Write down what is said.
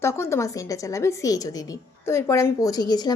তখন তোমার সেন্টার চালাবে সিএইচও দিদি। তো এরপরে আমি পৌঁছে গিয়েছিলাম।